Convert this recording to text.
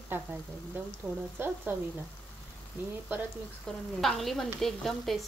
टाकायचं एकदम थोडंसं चवीला आणि हे परत मिक्स करून घ्यायचं. चांगली बनते एकदम टेस्ट.